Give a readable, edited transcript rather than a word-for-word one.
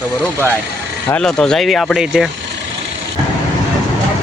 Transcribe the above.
ખબર હો ભાઈ. હાલો તો જાવી આપણે તે.